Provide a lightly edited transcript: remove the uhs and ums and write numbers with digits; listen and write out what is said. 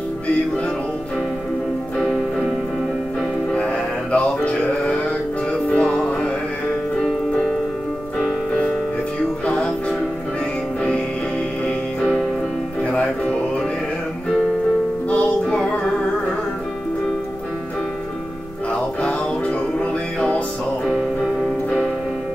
Belittled and objectified. If you have to name me, can I put in a word? How about totally awesome?